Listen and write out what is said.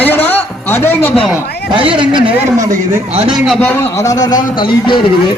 ஃபயரா அடேங்கப்பாவா? Fire எங்க நகர மாட்டேங்குது. அடேங்கப்பாவும் அடாடான்னு தள்ளிக்கிட்டே இருக்குது.